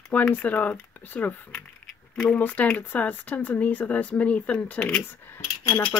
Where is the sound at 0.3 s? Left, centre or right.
Left.